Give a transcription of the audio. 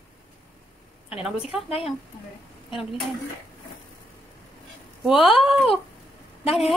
อันไหนลองดูสิคะได้ยัง ไหนลองดูสิได้ยัง ว้าว ได้แล้ว